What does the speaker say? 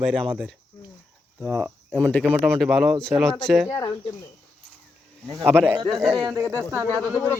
বাইরে আমাদের। তো এমন থেকে মোটামুটি ভালো সেল হচ্ছে। আবার।